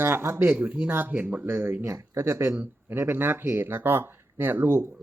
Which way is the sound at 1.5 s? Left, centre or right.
Right.